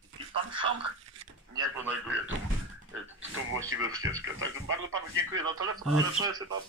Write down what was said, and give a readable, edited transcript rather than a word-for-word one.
I pan sam niejako znajduje tą właściwą ścieżkę. Także bardzo panu dziękuję za telefon, ale to jest chyba.